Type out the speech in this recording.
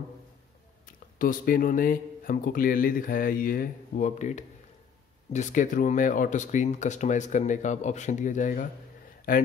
तो उस पर इन्होंने हमको क्लियरली दिखाया ये है वो अपडेट जिसके थ्रू हमें auto screen customise करने का ऑप्शन दिया जाएगा। एंड।